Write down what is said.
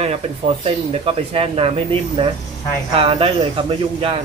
ครับเป็น frozen แล้วก็ไปแช่น้ำให้นิ่มนะ ใช่ครับ ทานได้เลยครับไม่ยุ่งยาก